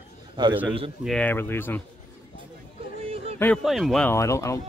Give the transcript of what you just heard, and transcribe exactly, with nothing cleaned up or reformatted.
Oh, they're losing? Yeah, we're losing. I mean, we're playing well. I don't, I don't.